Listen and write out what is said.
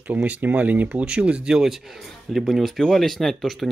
Что мы снимали, не получилось сделать, либо не успевали снять то, что